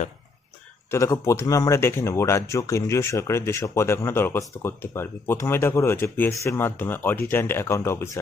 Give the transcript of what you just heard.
তো দেখো, প্রথমে আমরা দেখে নেব রাজ্য কেন্দ্রীয় সরকারের যেসব পদ এখনও দরখাস্ত করতে পারবে। প্রথমে দেখো রয়েছে পিএসসির মাধ্যমে audit and account officer.